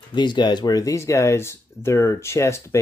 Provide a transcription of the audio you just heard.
These guys, where these guys, their chest